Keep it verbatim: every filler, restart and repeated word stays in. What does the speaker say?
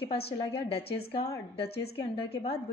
के पास चला गया, डचेस का, डचेस के अंडर के बाद।